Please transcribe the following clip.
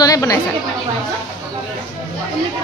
বনাইছা?